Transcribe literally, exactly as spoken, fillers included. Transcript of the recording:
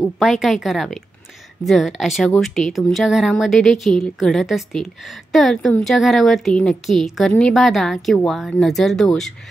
उपाय काय करावे? जर अशा गोष्टी तुमच्या घरामध्ये देखील घडत असतील तर तुमच्या घरावरती नक्की करणीबाधा किंवा नजरदोष.